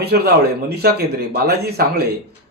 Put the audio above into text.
Rameshwar Jawale, Manisha Kendre, Balaji Sangle.